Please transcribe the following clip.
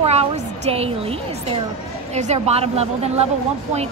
Hours daily is their bottom level. Then level 1.